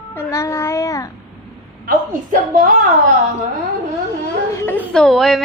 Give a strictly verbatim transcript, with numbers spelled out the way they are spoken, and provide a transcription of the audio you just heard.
เป็นอะไรอ่ะ เอาอีกสบอ มันสวยไหม